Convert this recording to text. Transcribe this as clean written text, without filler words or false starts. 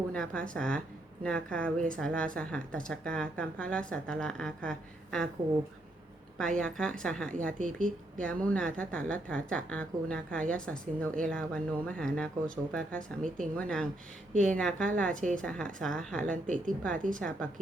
Nābhasā nāgā vesālā sahatacchakā, kambalassatarā āgū pāyāgā saha ñātibhi, yāmunā dhataraṭṭhā ca āgū nāgā yasassino, erāvaṇo mahānāgo sopāga samitiṃ vanaṃ. Ye nāgarāje sahasā haranti dibbā dijā pakkhi